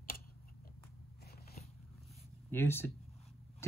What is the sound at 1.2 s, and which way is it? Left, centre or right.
Biting, left.